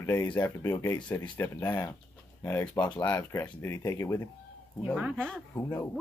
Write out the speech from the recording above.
Days after Bill Gates said he's stepping down. Now Xbox Live's crashing. Did he take it with him? Who knows? He might have. Who knows?